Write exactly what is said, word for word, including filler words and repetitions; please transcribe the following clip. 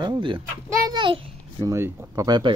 Ali, ó. Filma aí. Papai vai pegar.